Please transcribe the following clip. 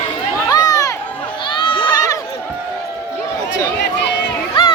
আচ্ছা।